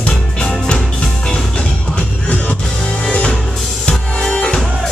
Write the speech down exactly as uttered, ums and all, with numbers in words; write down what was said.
(no speech)